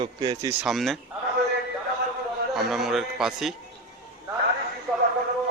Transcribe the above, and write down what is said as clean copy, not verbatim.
পিএসসির সামনে, আমরা মোড়ের পাশেই।